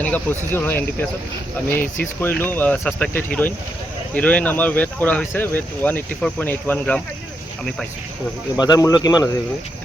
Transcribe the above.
এনেকুৱা প্ৰচিডিউৰ হয় NDPSত। আমি চিজ কৰিলোঁ suspected heroine. Heroine আমাৰ ৱেট কৰা হৈছে, ৱেট 184.81 গ্ৰাম আমি পাইছোঁ। এই বাজাৰ মূল্য কিমান আছে এইখিনি?